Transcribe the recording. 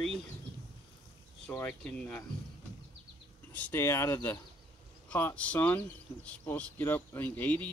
So I can stay out of the hot sun. It's supposed to get up, I think, 80